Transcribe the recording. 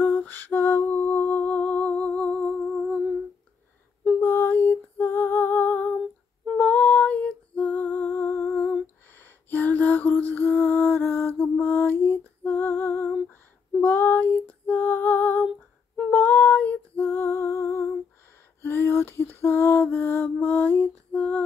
שעון. בית חם, בית חם, ילדה חרוץ רק בית חם, בית חם, בית חם, להיות איתך והבית חם.